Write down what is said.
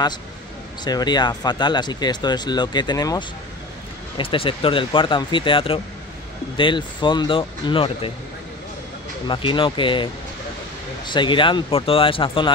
Más se vería fatal, así que esto es lo que tenemos, este sector del cuarto anfiteatro del fondo norte. Imagino que seguirán por toda esa zona.